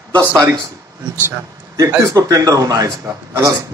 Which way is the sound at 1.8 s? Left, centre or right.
Right.